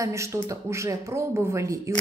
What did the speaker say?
Что-то уже пробовали и